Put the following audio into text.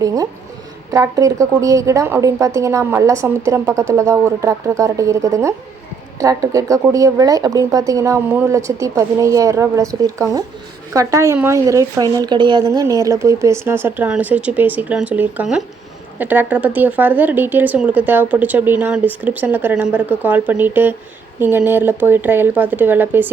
Tractor இருக்கக்கூடிய இடம் அப்படின்னு பார்த்தீங்கன்னா மல்லசமுத்திரம் பக்கத்தில் தான் ஒரு டிராக்டர் காரட்டை இருக்குதுங்க. டிராக்டர் கேட்கக்கூடிய விலை அப்படின்னு பார்த்தீங்கன்னா 3,15,000 ரூபா விலை சொல்லியிருக்காங்க. கட்டாயமாக இந்த ரேட் ஃபைனல் கிடையாதுங்க. நேரில் போய் பேசினா சற்று அனுசரித்து பேசிக்கலாம்னு சொல்லியிருக்காங்க. இந்த டிராக்டரை பற்றிய ஃபர்தர் டீட்டெயில்ஸ் உங்களுக்கு தேவைப்பட்டுச்சு அப்படின்னா டிஸ்கிரிப்ஷனில் இருக்கிற நம்பருக்கு கால் பண்ணிவிட்டு நீங்கள் நேரில் போய் ட்ரையல் பார்த்துட்டு விலை பேசி.